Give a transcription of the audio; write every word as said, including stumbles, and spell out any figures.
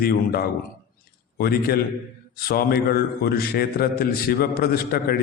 ഉണ്ടാകും. ഒരിക്കൽ സ്വാമികൾ ഒരു ക്ഷേത്രത്തിൽ ശിവപ്രതിഷ്ഠ.